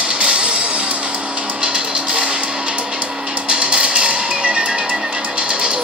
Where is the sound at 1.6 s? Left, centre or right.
Right.